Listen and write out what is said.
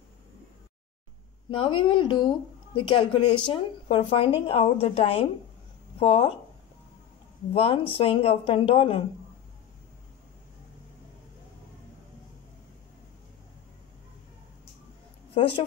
Now we will do the calculation for finding out the time for one swing of pendulum. First of